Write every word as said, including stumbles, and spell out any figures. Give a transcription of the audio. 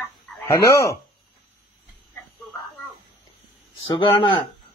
Hello, സുഖാണ്.